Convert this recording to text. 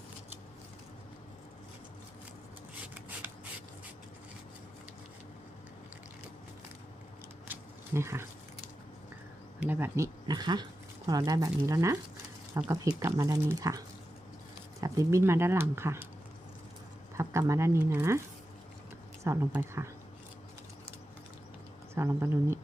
นี่ค่ะ ได้แบบนี้นะคะ พอเราได้แบบนี้แล้วนะ เราก็พลิกกลับมาด้านนี้ค่ะ จับริบบิ้นมาด้านหลังค่ะ พับกลับมาด้านนี้นะ สอดลงไปค่ะ สอดลงไปตรงนี้